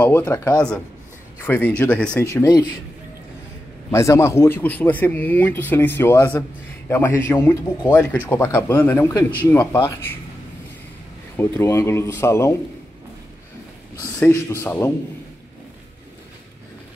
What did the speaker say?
Outra casa que foi vendida recentemente, mas é uma rua que costuma ser muito silenciosa, é uma região muito bucólica de Copacabana, né? Um cantinho à parte. Outro ângulo do salão, o sexto salão.